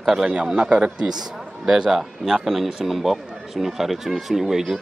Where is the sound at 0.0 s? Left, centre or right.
Centre.